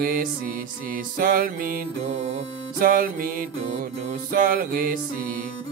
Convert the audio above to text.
Ré, si, si, sol, mi, do, sol, mi, do, do, sol, ré, si.